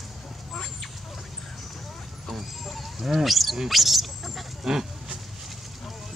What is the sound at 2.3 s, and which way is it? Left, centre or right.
Horse, centre.